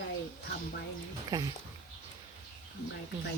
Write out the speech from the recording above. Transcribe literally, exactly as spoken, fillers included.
ได้ทำไว้นะ ค่ะ ทำไว้ใส่